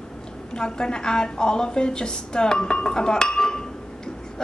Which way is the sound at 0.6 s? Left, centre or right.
Left.